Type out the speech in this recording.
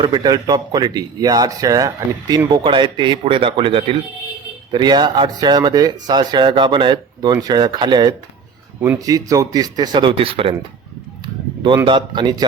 Beetle top quality या आठ शेळ्या आणि तीन बोकड आहेत, तेही पुढे दाखवले जातील. तर या आठ शेळ्यामध्ये सहा शेळ्या गाभण आहेत, दोन शेळ्या खाल्या आहेत. उंची 34 ते 37पर्यंत, दोन दात आणि चार.